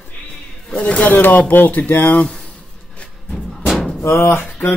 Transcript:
But I got it all bolted down. Gonna